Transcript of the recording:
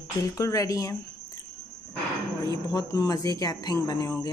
बिल्कुल रेडी हैं और ये बहुत मज़े के I think बने होंगे।